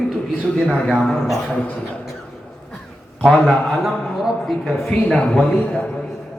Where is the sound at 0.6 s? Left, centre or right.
Centre.